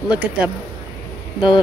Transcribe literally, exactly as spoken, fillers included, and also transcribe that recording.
Look at the, the little